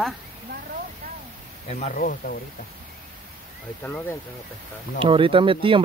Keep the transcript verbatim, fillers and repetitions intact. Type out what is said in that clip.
Más rojo está. El más rojo está ahorita. Ahorita no entran a pescar. No. Ahorita metí.